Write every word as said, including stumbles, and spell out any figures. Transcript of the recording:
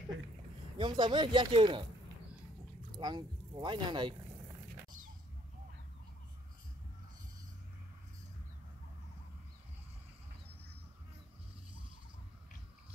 ខ្ញុំសើមើលយ៉ាជើងឡើងវាយណាណៃ។